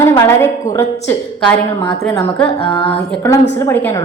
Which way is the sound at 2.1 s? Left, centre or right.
Centre.